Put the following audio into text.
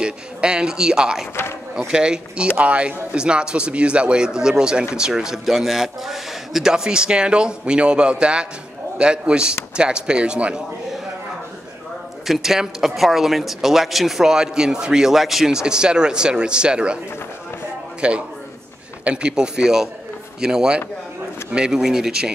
And EI, okay? EI is not supposed to be used that way. The Liberals and Conservatives have done that. The Duffy scandal, we know about that. That was taxpayers' money. Contempt of Parliament, election fraud in 3 elections, et cetera, et cetera, et cetera. Okay, and people feel, you know what? Maybe we need a change.